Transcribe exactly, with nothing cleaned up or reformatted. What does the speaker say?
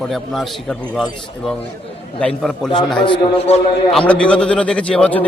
পরে আপনার শিকারপুর গার্লস এবং গাইনপাড়া পলিশন হাই স্কুল। আমরা বিগত দিনও দেখেছি, এবছর।